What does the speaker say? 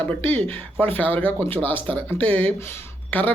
కాబట్టి వాళ్ళు ఫేవర్గా కొంచెం రాస్తారు. అంటే కర్ర.